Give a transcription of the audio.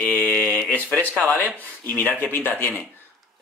Es fresca, ¿vale? Y mirad qué pinta tiene.